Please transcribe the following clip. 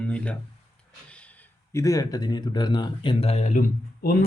ഇത് കേട്ടതിനെ തുടർന്ന് എന്തായാലും ഒന്ന്.